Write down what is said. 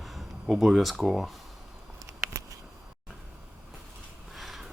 Обов'язково.